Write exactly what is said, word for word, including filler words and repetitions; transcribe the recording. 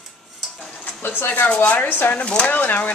Looks like our water is starting to boil, and now we're gonna